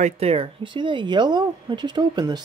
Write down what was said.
Right there. You see that yellow? I just opened this.